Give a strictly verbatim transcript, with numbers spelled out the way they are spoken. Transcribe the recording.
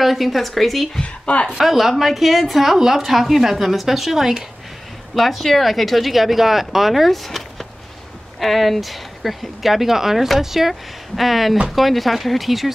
Really think that's crazy, but I love my kids. I love talking about them, especially like last year, like I told you, Gabby got honors, and Gabby got honors last year, and going to talk to her teachers.